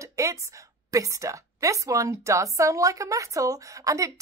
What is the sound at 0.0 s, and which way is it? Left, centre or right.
A woman's voice, right.